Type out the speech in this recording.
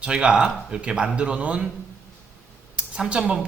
저희가 이렇게 만들어 놓은 3000번.